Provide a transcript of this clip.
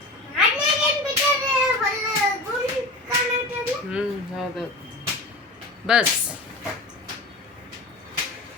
ಹೌದು, ಬಸ್.